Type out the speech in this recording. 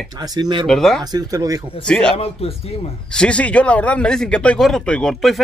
Así mero. ¿Verdad? Así usted lo dijo. Eso se llama autoestima. Sí, yo la verdad me dicen que estoy gordo, estoy gordo, estoy feo.